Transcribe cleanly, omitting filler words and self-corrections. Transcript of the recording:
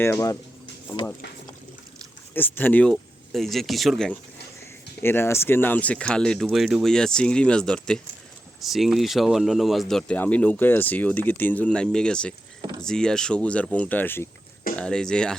আবার আমার স্থানীয় এই যে কিশোর গ্যাং, এরা আজকে নামছে খালে ডুবাই ডুবাইয়া চিংড়ি মাছ ধরতে, চিংড়ি সহ অন্যান্য মাছ ধরতে। আমি নৌকায় আছি, ওদিকে তিনজন নামিয়ে গেছে, জিয়া, সবুজ আর পোংটা আশিক। আর এই যে।